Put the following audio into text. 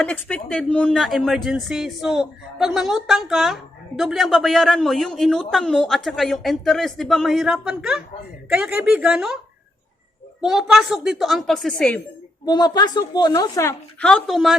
Unexpected mo na emergency. So, pag mangutang ka, doble ang babayaran mo, yung inutang mo at saka yung interest, di ba mahirapan ka? Kaya kaibigan, no? Pumapasok dito ang pagsisave. Pumapasok po, no, sa how to manage.